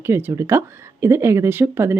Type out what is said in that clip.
വെച്ച് കൊടുക്കുക. ഇത് ഏകദേശം 15